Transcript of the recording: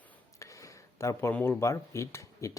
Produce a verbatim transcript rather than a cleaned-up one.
তারপর মূল verb it, eating.